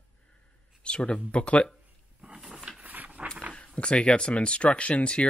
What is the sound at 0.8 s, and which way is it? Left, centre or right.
Speech, left.